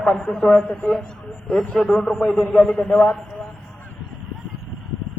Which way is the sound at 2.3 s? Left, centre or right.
Centre.